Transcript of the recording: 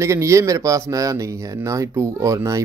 लेकिन ये मेरे पास नया नहीं है, ना ही 2 और ना ही।